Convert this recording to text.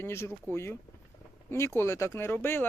ніж рукою. Ніколи так не робила.